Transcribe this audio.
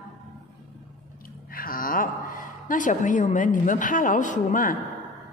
好，那小朋友们，你们怕老鼠吗？